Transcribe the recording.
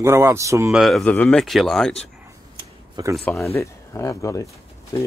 I'm going to add some of the vermiculite, if I can find it. I have got it.